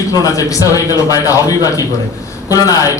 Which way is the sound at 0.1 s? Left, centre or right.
Left.